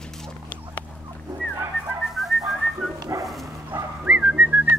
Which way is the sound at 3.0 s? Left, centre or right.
Right.